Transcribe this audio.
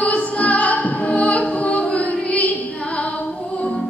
Purpurina.